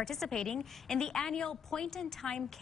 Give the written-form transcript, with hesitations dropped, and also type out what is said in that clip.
Participating in the annual Point in Time.